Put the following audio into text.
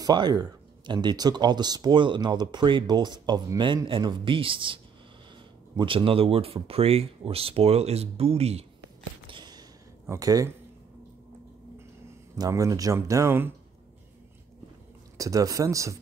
Fire. And they took all the spoil and all the prey, both of men and of beasts, which another word for prey or spoil is booty. Okay. Now I'm going to jump down to the offensive.